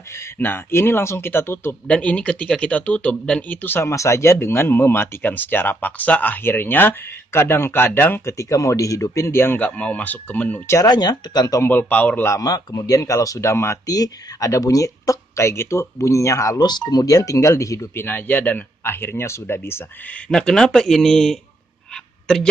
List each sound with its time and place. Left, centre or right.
0.4 s speech: left
1.9 s speech: centre
3.8 s speech: left
8.3 s speech: left
9.6 s speech: centre
10.9 s speech: left
11.6 s speech: left
12.4 s speech: left
13.8 s speech: left
16.6 s speech: left
17.9 s speech: left
20.2 s speech: centre